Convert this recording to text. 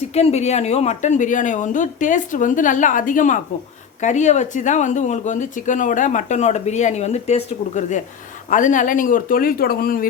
Chicken பிரியாணியோ mutton பிரியாணியோ வந்து taste வந்து நல்லா அதிகமாக்கும். கறியை வச்சு தான் வந்து உங்களுக்கு வந்து சிக்கனோட மட்டனோட பிரியாணி வந்து டேஸ்ட்டு கொடுக்குறது. அதனால நீங்கள் ஒரு தொழில் தொடங்கணும்னு.